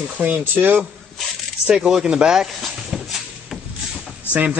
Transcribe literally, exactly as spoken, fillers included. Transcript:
And clean too. Let's take a look in the back. Same thing.